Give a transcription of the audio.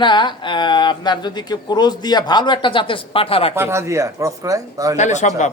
আপনার যদি কেউ ক্রস দিয়ে ভালো একটা জাতের পাঠা রাখে, পাঠা দিয়া ক্রস করায় তাহলে সম্ভব।